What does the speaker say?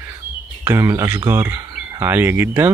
قمم الأشجار عالية جدا.